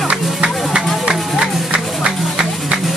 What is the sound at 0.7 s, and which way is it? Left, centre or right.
Music, centre.